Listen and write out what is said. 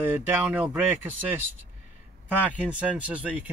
The downhill brake assist, parking sensors that you can